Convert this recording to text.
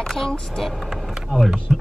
I changed it. Dollars.